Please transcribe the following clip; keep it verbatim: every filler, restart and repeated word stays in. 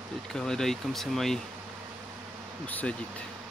Teďka hledají, kam se mají usadit.